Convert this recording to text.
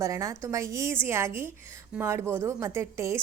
ಬರೋಣ. ತುಂಬ ಈಸಿಯಾಗಿ ಮಾಡ್ಬೋದು ಮತ್ತು ಟೇಸ್ಟ್.